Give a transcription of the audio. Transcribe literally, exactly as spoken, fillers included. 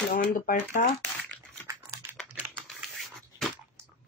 Lawn dupatta.